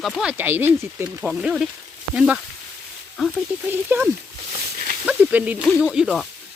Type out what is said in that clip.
ก็พอใจเด้สิเต็มของเร็วเด้เห็นบ่ เอาไปอีกไปอีกย่ำ มันสิเป็นดินอุยุอยู่ดอก